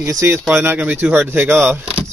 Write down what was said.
You can see it's probably not going to be too hard to take off.